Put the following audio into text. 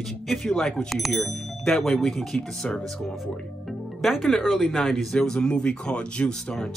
If you like what you hear, that way we can keep the service going for you. Back in the early 90s, there was a movie called Juice starring